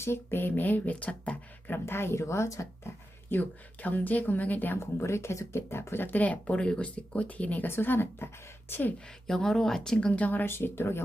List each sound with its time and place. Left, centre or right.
0.0 s speech: left
1.9 s speech: left
2.8 s a sound: left
3.8 s speech: left
4.8 s speech: left
7.7 s speech: left
9.2 s speech: centre
10.1 s speech: left